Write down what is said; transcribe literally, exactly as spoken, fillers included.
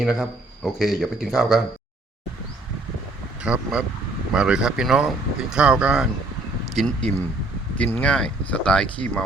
นะครับ โอเคเดี๋ยวไปกินข้าวกัน ครับครับมาเลยครับพี่น้องกินข้าวกัน กินอิ่ม กินง่ายสไตล์ขี้เมา